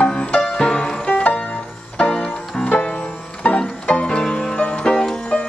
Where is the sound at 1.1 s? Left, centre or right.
Left.